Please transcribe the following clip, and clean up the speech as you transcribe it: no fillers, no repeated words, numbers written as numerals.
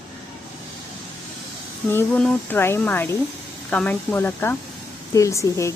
ನೀವು ಟ್ರೈ ಮಾಡಿ, ಕಮೆಂಟ್ ಮೂಲಕ ತಿಳಿಸಿ ಹೇಗೆ.